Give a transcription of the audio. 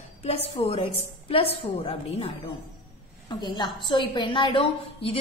Plus 4x plus 4 அப்படின்னு ஆயிடும். ஓகேங்களா? சோ இப்போ என்ன ஆயிடும்? இது.